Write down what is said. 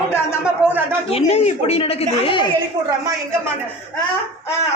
அந்த அம்மா போகுது, அந்த அம்மா தூங்கி என்னங்க இப்படி நடக்குது? எழுப்பி விடுறோம், அம்மா எங்கம்மான்னு. ஆ, ஆ.